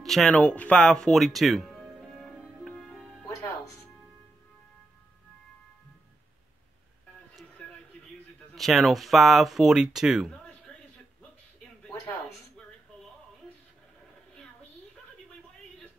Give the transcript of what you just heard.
Channel 542. What else? Channel 542. What else?